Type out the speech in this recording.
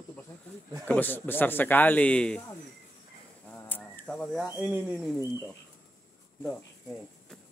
Besar sekali. Nah, sabar ya. Ini, ini, ini, ini, tuh. Tuh, nih.